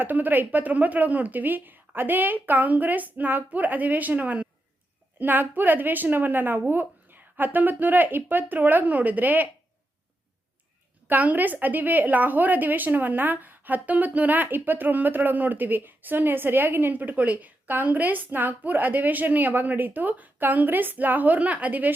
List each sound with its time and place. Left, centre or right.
0.0 s a woman's voice: right
11.1 s a woman's voice: right